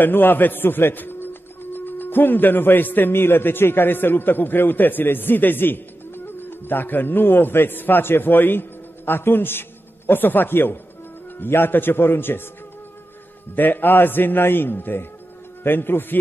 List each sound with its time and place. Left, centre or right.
0.0 s a man's voice: left
13.6 s a man's voice: left